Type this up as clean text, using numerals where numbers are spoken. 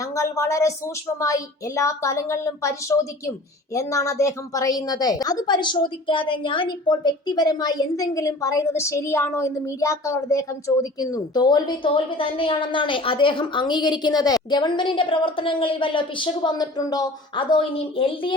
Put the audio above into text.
ഞങ്ങൾ വളരെ സൂക്ഷ്മമായി എല്ലാ തലങ്ങളിലും പരിശോധിക്കും എന്നാണ് അദ്ദേഹം പറയുന്നത്. അത് പരിശോധിക്കാതെ ഞാനിപ്പോൾ വ്യക്തിപരമായി എന്തെങ്കിലും പറയുന്നത് ശരിയാണോ എന്ന് മീഡിയക്കാരോട് അദ്ദേഹം ചോദിക്കുന്നു. തോൽവി തോൽവി തന്നെയാണെന്നാണ് അദ്ദേഹം അംഗീകരിക്കുന്നത്. ഗവൺമെന്റിന്റെ പ്രവർത്തനങ്ങളിൽ വല്ല പിശക് വന്നിട്ടുണ്ടോ, അതോ ഇനിയും LDF